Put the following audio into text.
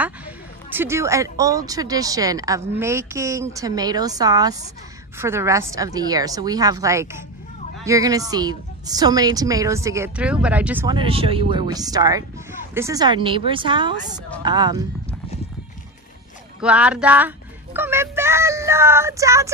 To do an old tradition of making tomato sauce for the rest of the year. So we have, like, you're gonna see so many tomatoes to get through, but I just wanted to show you where we start. This is our neighbor's house. Guarda com'è bello! Ciao.